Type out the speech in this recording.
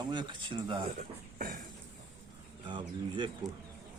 Ama kıçını daha. Ya büyüyecek bu.